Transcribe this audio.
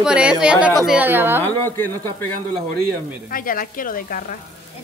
Por eso ya está cocida de abajo. Lo malo es que no está pegando las orillas, miren. Ay, ya la quiero de garra.